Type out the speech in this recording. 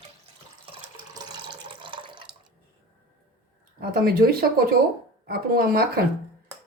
આ તમે જોઈ શકો છો આપણું આ માખણ.